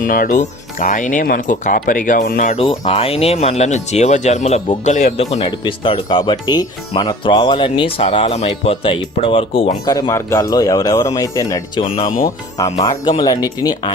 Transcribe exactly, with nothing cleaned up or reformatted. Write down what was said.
ఉన్నాడు. ఆయనే మనకు కాపరిగా ఉన్నాడు. ఆయనే మనలను జీవజలముల బుగ్గల యొద్దకు నడిపిస్తాడు. కాబట్టి మన త్రోవలన్నీ సరళమైపోతాయి. ఇప్పటి వరకు వంకర మార్గాల్లో ఎవరెవరమైతే నడిచి ఉన్నామో ఆ మార్గములన్నిటినీ.